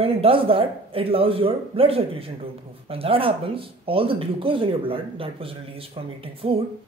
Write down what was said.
When it does that, it allows your blood circulation to improve. When that happens, all the glucose in your blood that was released from eating food